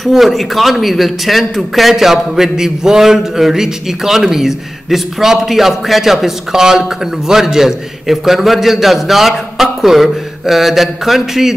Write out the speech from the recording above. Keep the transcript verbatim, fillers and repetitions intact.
Poor economies will tend to catch up with the world rich economies. This property of catch up is called convergence. If convergence does not occur, uh, then countries